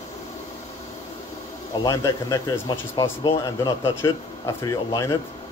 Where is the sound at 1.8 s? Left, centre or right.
Centre.